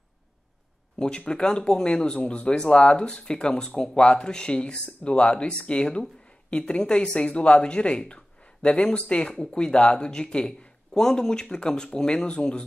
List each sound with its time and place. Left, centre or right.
0.9 s speech: left
10.9 s speech: centre